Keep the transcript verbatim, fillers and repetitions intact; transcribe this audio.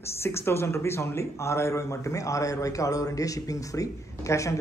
Six thousand rupees only, ஆறாயிரம் ரூபாய் மட்டுமே. ஆறாயிரம் ரூபாய்க்கு all over India shipping free, cash on.